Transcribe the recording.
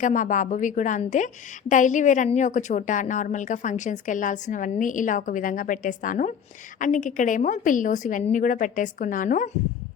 ఇంకా మా బాబువి కూడా అంతే, డైలీ వేర్ అన్నీ ఒక చోట, నార్మల్గా ఫంక్షన్స్కి వెళ్ళాల్సినవన్నీ ఇలా ఒక విధంగా పెట్టేస్తాను. అండ్ ఇంక ఇక్కడేమో పిల్లోస్ ఇవన్నీ కూడా పెట్టేసుకున్నాను.